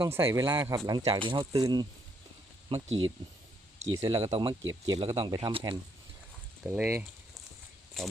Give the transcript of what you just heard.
ต้องใส่เวลาครับ หลังจากที่เราตื่น มากรีด กรีดเสร็จแล้วก็ต้องมาเก็บเก็บแล้วก็ต้องไปทำแผ่น ก็เลย แถว